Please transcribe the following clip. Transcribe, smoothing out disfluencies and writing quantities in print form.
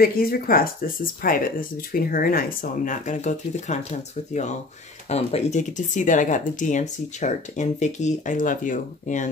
Vicki's request, this is private. This is between her and I, so I'm not going to go through the contents with y'all. But you did get to see that I got the DMC chart. And Vicki, I love you. And